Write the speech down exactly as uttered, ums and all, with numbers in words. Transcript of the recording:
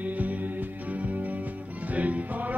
Sing for